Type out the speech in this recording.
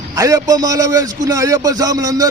అయ్యప్ప మాల వేసుకున్న అయ్యప్ప స్వాములందరూ.